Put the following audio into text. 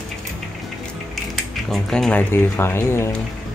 Còn cái này thì phải.